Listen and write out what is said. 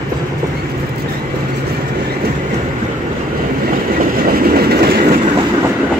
(no speech)